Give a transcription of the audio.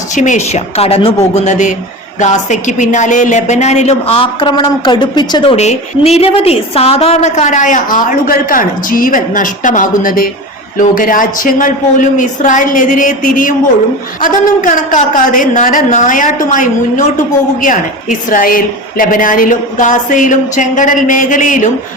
പശ്ചിമേഷ്യ കടന്നുപോകുന്നത്. ഗാസയ്ക്ക് പിന്നാലെ ലെബനാനിലും ആക്രമണം കടുപ്പിച്ചതോടെ നിരവധി സാധാരണക്കാരായ ആളുകൾക്കാണ് ജീവൻ നഷ്ടമാകുന്നത്. ലോകരാജ്യങ്ങൾ പോലും ഇസ്രായേലിനെതിരെ തിരിയുമ്പോഴും അതൊന്നും കണക്കാക്കാതെ നരനായാട്ടുമായി മുന്നോട്ടു പോകുകയാണ് ഇസ്രായേൽ. ലബനാനിലും ഗാസയിലും ചെങ്കടൽ മേഖലയിലും.